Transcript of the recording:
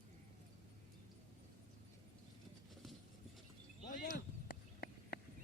Ball ball.